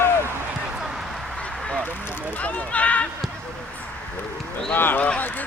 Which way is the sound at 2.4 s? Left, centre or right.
Left.